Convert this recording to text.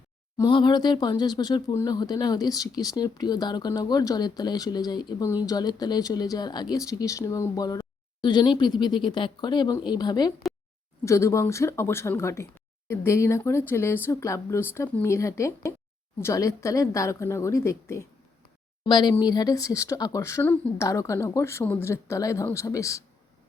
মহাভারতের 50 বছর পূর্ণ হতে না হতে শ্রীকৃষ্ণের প্রিয় দ্বারকানগর জলের তলায় চলে যায় এবং এই জলের তলায় চলে যাওয়ার আগে শ্রীকৃষ্ণ এবং বলরাম দুজনেই পৃথিবী থেকে ত্যাগ করে এবং এইভাবে যদুবংশের অবসান ঘটে। দেরি না করে চলে এসো club blue star মীরহাটে জলের তলায় দ্বারকানগরী দেখতে। এবারে মীরহাটের শ্রেষ্ঠ আকর্ষণ দ্বারকানগর সমুদ্রের তলায় ধ্বংসাবেশ।